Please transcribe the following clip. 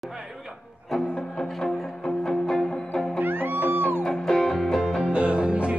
All right, here we go. Loving you.